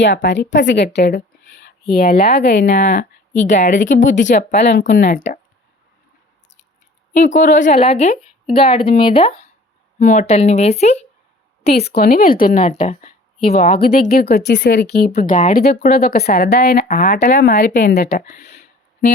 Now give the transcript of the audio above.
వ్యాపారి పసిగట్టాడు. ఎలాగైనా ఈ గాడిదకి బుద్ధి చెప్పాలనుకున్నట్ట. ఇంకో రోజు అలాగే గాడిద మీద మూటల్ని వేసి తీసుకొని వెళ్తున్నట్ట. ఈ వాగు దగ్గరికి వచ్చేసరికి ఇప్పుడు గాడిదకు కూడా అదొక సరదా అయిన ఆటలా మారిపోయిందట.